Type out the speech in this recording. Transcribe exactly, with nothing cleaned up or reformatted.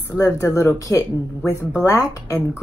Lived a little kitten with black and